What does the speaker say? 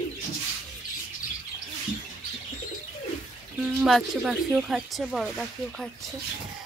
বাচ্চা পাখিও খাচ্ছে, বড় পাখিও খাচ্ছে।